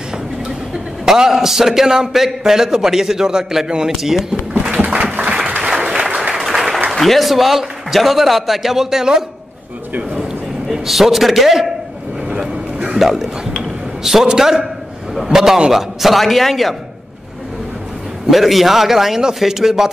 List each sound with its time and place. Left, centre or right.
1.0 s a man's voice: centre
4.6 s a sound: right
5.6 s applause: centre
6.9 s a man's voice: centre
10.7 s a man's voice: centre
13.0 s a man's voice: centre
14.2 s a man's voice: centre
18.3 s a man's voice: centre